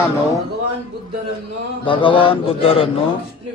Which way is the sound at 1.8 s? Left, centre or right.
Centre.